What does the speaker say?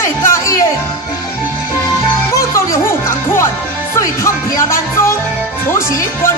佮伊的武装六虎仝款，所以探听难中，此时关。